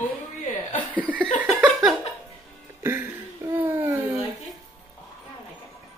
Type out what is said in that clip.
Oh yeah. Do you like it? Yeah, I like it.